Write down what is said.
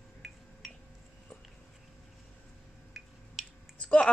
It's got